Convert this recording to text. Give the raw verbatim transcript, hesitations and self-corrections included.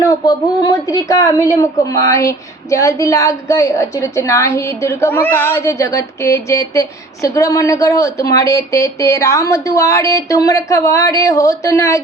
प्रभु मुद्रिका मिले मुख माही, जल्द लाग गए अचरज नाही। दुर्गम काज जगत के जेते, सुगम अनुग्रह तुम्हारे तेते। राम दुआरे तुम रखवारे, होत न।